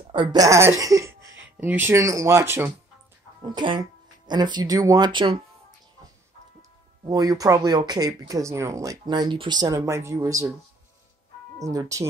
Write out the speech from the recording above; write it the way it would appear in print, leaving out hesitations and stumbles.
are bad, and you shouldn't watch them, okay? And if you do watch them, well, you're probably okay because, you know, like 90% of my viewers are in their teens.